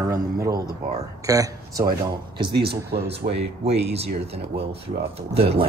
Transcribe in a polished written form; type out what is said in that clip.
I run the middle of the bar. Okay. So I don't, because these will close way, way easier than it will throughout the length.